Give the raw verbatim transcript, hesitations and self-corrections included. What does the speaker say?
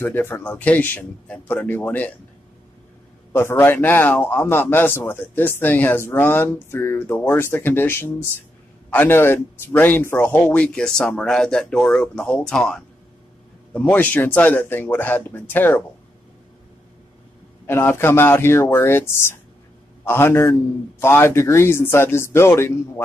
To a different location and put a new one in. But for right now, I'm not messing with it. This thing has run through the worst of conditions. I know it rained for a whole week this summer and I had that door open the whole time. The moisture inside that thing would have had to have been terrible. And I've come out here where it's a hundred and five degrees inside this building.